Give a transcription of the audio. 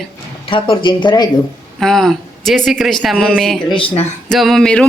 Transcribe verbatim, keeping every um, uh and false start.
ઠાકોરજીને ધરાઈ દઉં. હા, જય શ્રી કૃષ્ણ મમ્મી. કૃષ્ણ. જો મમ્મી રૂમ.